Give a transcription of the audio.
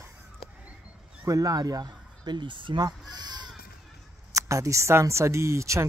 Quell'area bellissima, a distanza di